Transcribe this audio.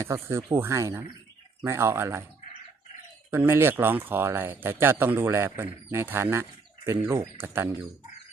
ก็คือผู้ให้นะ ไม่เอาอะไร เพิ่นไม่เรียกร้องขออะไร แต่เจ้าต้องดูแลเพิ่นในฐานะเป็นลูกกตัญญู